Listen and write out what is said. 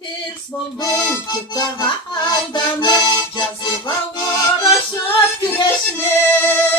Терс болдунг, куклагъа алданып, жазыугъа орошуп кюрешме.